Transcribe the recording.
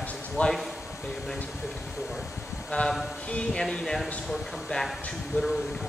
Jackson's life, May of 1954. He and a unanimous court come back to literally the